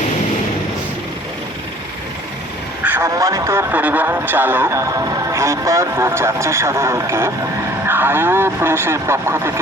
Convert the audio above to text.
সম্মানিত পরিবহন চালক, হেলপার ও যাত্রী সাধারণকে হাইওয়ে পুলিশের পক্ষ থেকে।